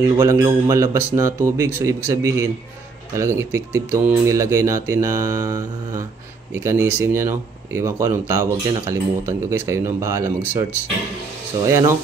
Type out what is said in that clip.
Walang lumalabas na tubig. So ibig sabihin, talagang effective tong nilagay natin na mechanism niya, no. Ewan ko anong tawag dyan, nakalimutan ko guys. Kayo nang bahala mag-search. So ayan, no.